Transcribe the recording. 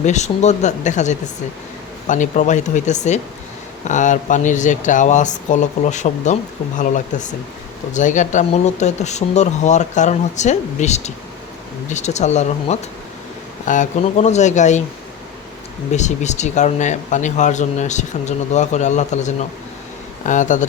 বেশ সুন্দর দেখা যাইতেছে, পানি প্রবাহিত হইতেছে আর পানির যে একটা আওয়াজ, কলকল শব্দ, খুব ভালো লাগতেছে। তো জায়গাটা মূলত এত সুন্দর হওয়ার কারণ হচ্ছে বৃষ্টি। বৃষ্টি হচ্ছে আল্লাহর রহমত। কোনো কোনো জায়গায় বেশি বৃষ্টির কারণে পানি হওয়ার জন্য সেখানের জন্য দোয়া করে আল্লাহ তাআলা যেন তাদের।